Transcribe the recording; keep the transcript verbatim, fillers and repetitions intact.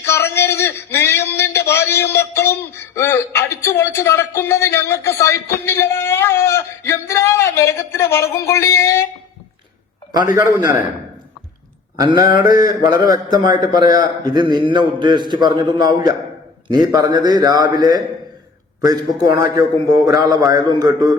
കറങ്ങരുത്. നീയും നിന്റെ ഭാര്യയും മക്കളും ഏഹ്, അടിച്ചു പൊളിച്ച് നടക്കുന്നത് ഞങ്ങൾക്ക് സഹിക്കുന്നില്ലടാ. എന്തിനാ നരകത്തിലെ വറകും കൊള്ളിയേ? പാണ്ടിക്കാട് കുഞ്ഞാനെ, അന്നോട് വളരെ വ്യക്തമായിട്ട് പറയാ, ഇത് നിന്നെ ഉദ്ദേശിച്ച് പറഞ്ഞതൊന്നും ആവില്ല. നീ പറഞ്ഞത് രാവിലെ ഫേസ്ബുക്ക് ഓണാക്കി നോക്കുമ്പോൾ ഒരാളെ വയലും കേട്ടു.